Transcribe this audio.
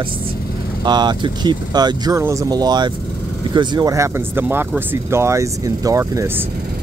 To keep journalism alive, because you know what happens? Democracy dies in darkness.